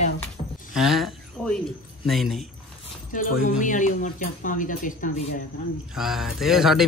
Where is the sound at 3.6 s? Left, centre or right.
Left.